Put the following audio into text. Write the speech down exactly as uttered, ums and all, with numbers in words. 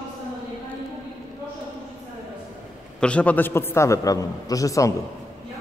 Proszę podać podstawę prawną. Proszę sądu.